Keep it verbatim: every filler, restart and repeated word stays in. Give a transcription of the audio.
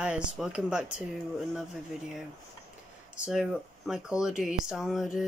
Guys, welcome back to another video. So my Call of Duty is downloaded.